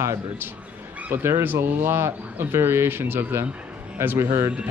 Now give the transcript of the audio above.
Hybrids. But there is a lot of variations of them. As we heard, the